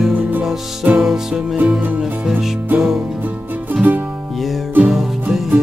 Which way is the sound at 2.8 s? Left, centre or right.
Centre.